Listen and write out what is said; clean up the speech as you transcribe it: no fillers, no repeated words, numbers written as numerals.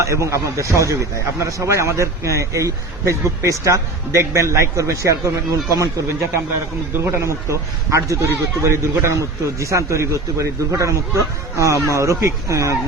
এবং আপনাদের সহযোগিতায়। আপনারা সবাই আমাদের এই ফেসবুক পেজটা দেখবেন, লাইক করবেন, শেয়ার করবেন এবং কমেন্ট করবেন, যাতে আমরা এরকম দুর্ঘটনামুক্ত আর্য তৈরি করতে পারি, দুর্ঘটনামুক্ত জিসান তৈরি করতে পারি, দুর্ঘটনামুক্ত রফিক।